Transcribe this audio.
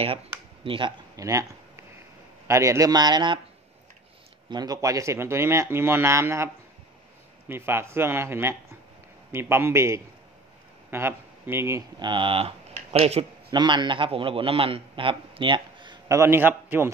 ครับ นี่ครับเห็นไหม รายละเอียดเริ่มมาแล้วนะครับ เหมือนกับกว่าจะเสร็จมันตัวนี้ไหมมีหม้อน้ำนะครับ มีฝาเครื่องนะเห็นไหม มีปั๊มเบรก นะครับ มี เขาเรียกชุดน้ำมันนะครับ ผมระบบน้ำมันนะครับ เนี่ยแล้วก็นี่ครับที่ผม